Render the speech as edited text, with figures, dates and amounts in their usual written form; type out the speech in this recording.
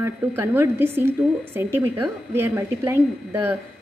To convert this into centimeter, we are multiplying the